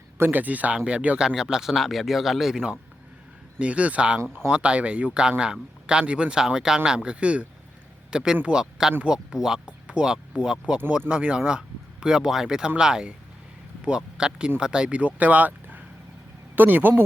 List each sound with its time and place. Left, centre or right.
0.2 s speech: right